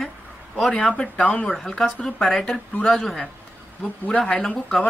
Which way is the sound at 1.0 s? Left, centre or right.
Left.